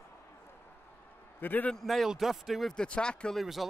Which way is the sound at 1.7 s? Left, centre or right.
Centre.